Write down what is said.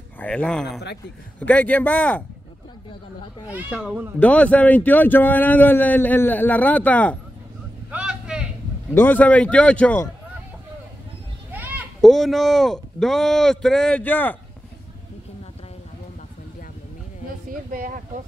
Aela. Ok, ¿quién va? 12-28 va ganando la rata. 12-28. 1, 2, 3, ya. Es que no trae la bomba, fue el diablo, mire. No sirve esa cosa.